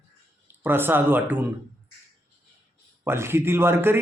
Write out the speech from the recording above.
प्रसाद वाटून पालखीतील वारकरी.